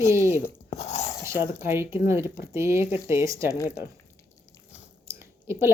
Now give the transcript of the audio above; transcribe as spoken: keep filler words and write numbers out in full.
വേഗം. പക്ഷെ അത് കഴിക്കുന്ന ഒരു പ്രത്യേക ടേസ്റ്റാണ് കേട്ടോ. ഇപ്പോൾ.